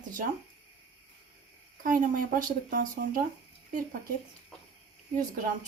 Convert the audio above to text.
Kaynamaya başladıktan sonra bir paket 100 gram.